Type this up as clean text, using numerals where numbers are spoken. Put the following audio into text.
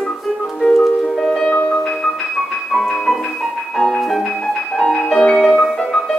(no speech)